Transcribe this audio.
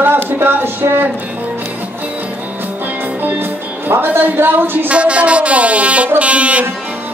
Nás čeká ještě. Máme tady dráhu číslo 1 volnou, poprosím.